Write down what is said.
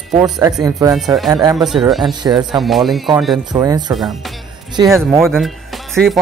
SportsX influencer and ambassador and shares her modeling content through Instagram. She has more than 3.